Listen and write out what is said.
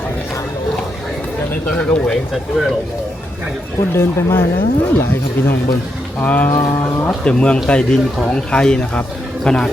人哋對佢嘅回應就係屌你老母。 คนเดินไปมาหลายหลายครับพี่น้องเบิ่ง ป๊าด แต่เมืองใต้ดินของไทยนะครับ ขนาด